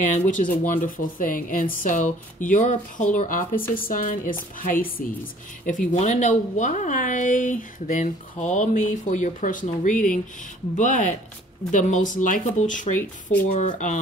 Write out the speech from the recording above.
And which is a wonderful thing. And so your polar opposite sign is Pisces. If you want to know why, then call me for your personal reading. But the most likable trait for